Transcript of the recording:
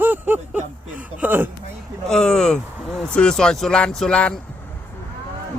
จำเป็นต้องซื้อให้พี่น้อง เออ ซื้อซอยสุรานสุราน